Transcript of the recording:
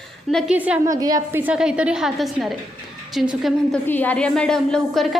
नक्कीच यामागे आप्पीचा काहीतरी हात असणार आहे. चिंचुके म्हणतो की आर्या मॅडम, लवकर.